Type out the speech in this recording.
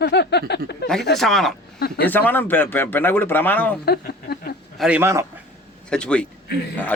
నాకైతే సమానం. ఏ సమానం? పిండాకుడి ప్రమాణం, అది విమానం చచ్చిపోయి.